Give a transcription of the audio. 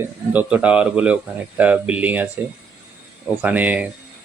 Dutta tower বলে ওখানে একটা বিল্ডিং আছে, ওখানে।